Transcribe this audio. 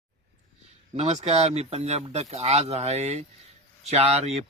नमस्कार, मी पंजाब डख. आज आहे 4.